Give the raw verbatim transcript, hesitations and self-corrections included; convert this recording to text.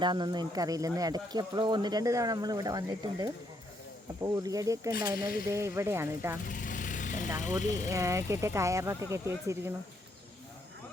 എന്താണെന്നൊന്നും എനിക്കറിയില്ല. ഇന്ന് ഇടയ്ക്ക് എപ്പോഴും ഒന്ന് രണ്ട് തവണ നമ്മളിവിടെ വന്നിട്ടുണ്ട്. അപ്പോൾ ഉറിയടിയൊക്കെ ഉണ്ടായിരുന്നത് ഇതേ ഇവിടെയാണ് കേട്ടോ. എന്താ ഉറി കെട്ടിയ കയറൊക്കെ കെട്ടി വെച്ചിരിക്കുന്നു.